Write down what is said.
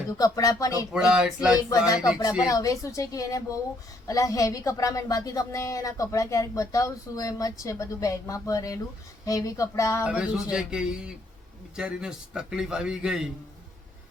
બધું કપડાં પણ કપડાં એટલા જ એક બધા કપડાં fine, એક પણ હવે શું છે કે એને બહુ ઓલા હેવી કપડાં મેં બાકી તમને એના કપડાં ક્યારેક બતાવશું, એમ જ છે બધું બેગમાં ભરેલું હેવી કપડાં બધું હવે શું છે કે ઈ બિચારીને તકલીફ આવી ગઈ.